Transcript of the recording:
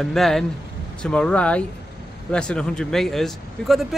And then to my right, less than 100 metres, we've got the